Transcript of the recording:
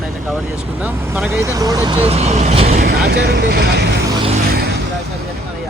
అయితే కవర్ చేసుకుందాం. మనకైతే లోడ్ వచ్చేసి నాచారం అయితే రాశారు అనమాట. రాశారు కానీ మన.